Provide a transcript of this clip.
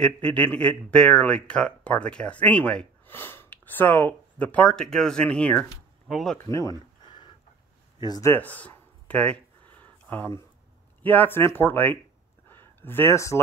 It barely cut part of the cast. Anyway, so the part that goes in here, oh look, a new one, is this, okay? Yeah, it's an import lathe. This